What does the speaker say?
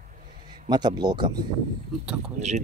Мотоблоком. Вот такой.